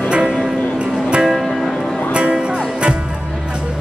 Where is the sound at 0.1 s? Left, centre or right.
Right.